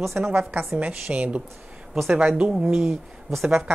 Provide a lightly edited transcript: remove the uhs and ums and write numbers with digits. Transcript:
Você não vai ficar se mexendo, você vai dormir, você vai ficar